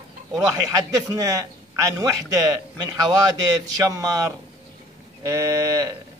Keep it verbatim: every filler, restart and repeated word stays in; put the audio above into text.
وراح يحدثنا عن وحدة من حوادث شمر. آه،